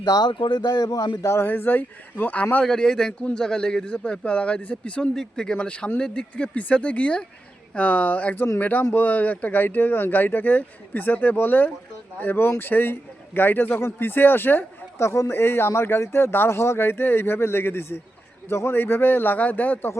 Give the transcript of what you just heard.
দাঁড় করে দেয় এবং আমি দাঁড় হয়ে যাই। এবং আমার গাড়ি এই দেখেন কোন জায়গায় লেগে দিয়েছে, লাগাই দিয়েছে পিছন দিক থেকে, মানে সামনের দিক থেকে পিছাতে গিয়ে একজন ম্যাডাম একটা গাড়িটাকে পিছাতে বলে এবং সেই গাড়িটা যখন পিছিয়ে আসে তখন এই আমার গাড়িতে দাঁড় হওয়া গাড়িতে এইভাবে লেগে দিছে। যখন এইভাবে লাগায় দেয় তখন।